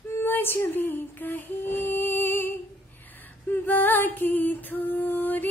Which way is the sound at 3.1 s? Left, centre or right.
Left.